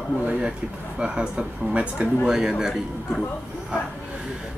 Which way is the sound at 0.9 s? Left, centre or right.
Centre.